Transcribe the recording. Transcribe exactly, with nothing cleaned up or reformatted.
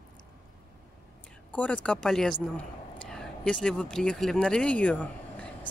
Коротко о полезном. Если вы приехали в Норвегию,